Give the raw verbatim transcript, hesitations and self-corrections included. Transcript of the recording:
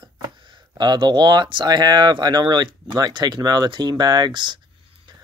Uh, the lots I have, I don't really like taking them out of the team bags.